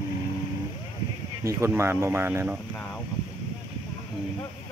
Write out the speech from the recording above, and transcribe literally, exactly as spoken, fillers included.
อืม มีคนมานประมาณเนี้ยเนาะ มันหนาวครับ อืม